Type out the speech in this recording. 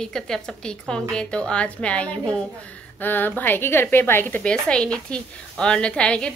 उम्मीद करते हैं आप सब ठीक होंगे। तो आज मैं आई हूँ भाई के घर पे। भाई की तबीयत सही नहीं थी और नथैनी के।